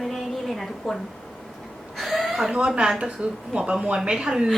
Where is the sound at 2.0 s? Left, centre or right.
Centre.